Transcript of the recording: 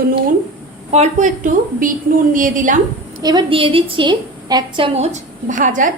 নুন, অল্প একটু বিট নুন দিয়ে দিলাম। এবার দিয়ে দিচ্ছি 1 চামচ ভাজা।